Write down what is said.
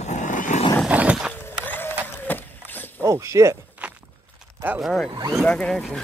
Oh shit. That was all right, we're back in action.